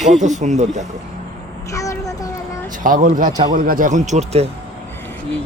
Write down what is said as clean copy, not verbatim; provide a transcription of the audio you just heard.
কত সুন্দর দেখো। ছাগল গাছ, ছাগল গাছ এখন চড়তে।